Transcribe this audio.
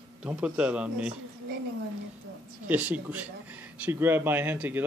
Don't put that on me. She's leaning on you too. Yeah, she grabbed my hand to get